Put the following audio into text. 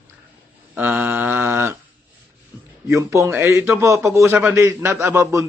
Yung pong, ito po, pag-uusapan din, not about.